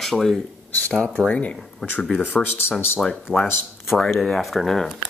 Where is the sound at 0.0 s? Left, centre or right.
Centre.